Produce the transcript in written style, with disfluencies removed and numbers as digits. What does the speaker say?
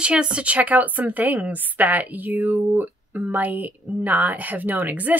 Chance to check out some things that you might not have known existed.